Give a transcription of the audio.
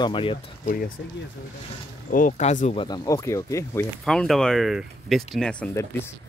আমাৰ ইয়াত কৰি আছে। অ' কাজু বাদাম। Okay, we have found our destination, that is.